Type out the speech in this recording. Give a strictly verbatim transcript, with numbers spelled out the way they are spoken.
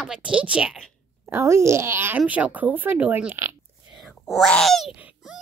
I'm a teacher. Oh yeah, I'm so cool for doing that. Wait!